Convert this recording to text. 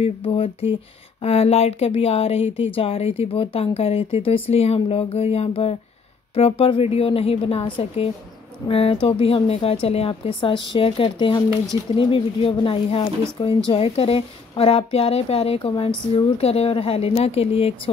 बहुत ही लाइट कभी आ रही थी जा रही थी, बहुत तंग कर रही थी, तो इसलिए हम लोग यहाँ पर प्रॉपर वीडियो नहीं बना सके। तो भी हमने कहा चले आपके साथ शेयर करते हैं। हमने जितनी भी वीडियो बनाई है आप इसको एंजॉय करें और आप प्यारे प्यारे कमेंट्स ज़रूर करें। और हेलेना के लिए एक